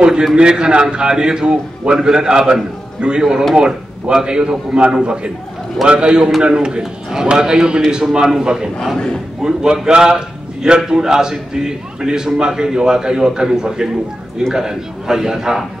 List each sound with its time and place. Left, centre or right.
0.4 s a man's voice: right
6.8 s a man's voice: centre
8.9 s a man's voice: centre
9.4 s a man's voice: centre